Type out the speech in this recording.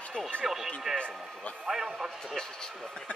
人をポキンときそうな音が。アイロンタッチ。